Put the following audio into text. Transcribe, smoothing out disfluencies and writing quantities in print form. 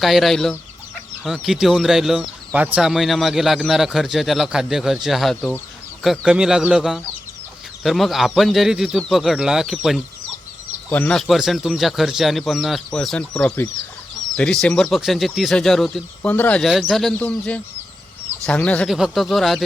काय राहिलं? किती होऊन राहिलं? 5-6 महिन्यामागे लागणारा खर्च, त्याला खाद्य खर्च हा तो कमी लागलं का? तर मग आपण जरी तिथून पकडला की 50% तुमच्या खर्च आणि 50% प्रॉफिट, तरी 100 पक्ष्यांचे 30,000 होतील, 15,000च झाले ना तुमचे. सांगण्यासाठी फक्त तो राहते.